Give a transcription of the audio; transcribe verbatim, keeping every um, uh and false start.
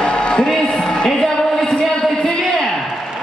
Крис, эти аплодисменты тебе!